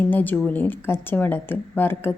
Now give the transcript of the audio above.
ഇന്ന് ജോലിയിൽ, കച്ചവടത്തിൽ ബർക്കത്ത്.